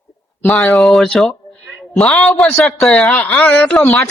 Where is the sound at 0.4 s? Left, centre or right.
Left.